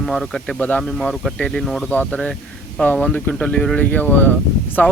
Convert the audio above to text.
ಮಾರುಕಟ್ಟೆ, ಬದಾಮಿ ಮಾರುಕಟ್ಟೆಯಲ್ಲಿ ನೋಡೋದಾದರೆ 1 ಕ್ವಿಂಟಲ್ ಈರುಳ್ಳಿಗೆ.